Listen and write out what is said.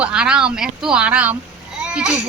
আরাম, এত আরাম কিছু।